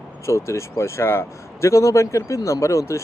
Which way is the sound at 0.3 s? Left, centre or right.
Left.